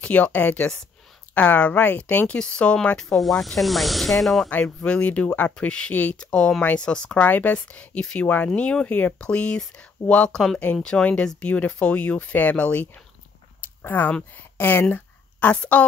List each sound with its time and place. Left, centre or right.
0.0 s speech: left
2.3 s speech: centre
3.2 s snake: centre
4.5 s speech: left
7.2 s speech: left
10.3 s snake: centre
10.8 s speech: centre
13.6 s a sound: left
14.3 s speech: left
14.9 s a sound: left